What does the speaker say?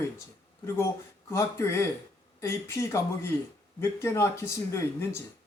그리고 그 학교에 AP 과목이 몇 개나 개설되어 있는지.